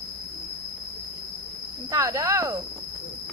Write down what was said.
Ntau do.